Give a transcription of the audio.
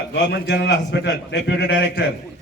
Government general hospital deputy director.